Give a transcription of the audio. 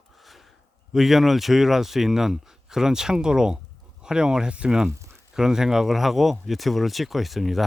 의견을 조율할 수 있는 그런 창구로 활용을 했으면 그런 생각을 하고 유튜브를 찍고 있습니다.